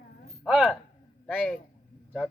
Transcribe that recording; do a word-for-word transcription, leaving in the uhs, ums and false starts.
ஆ. டேய்.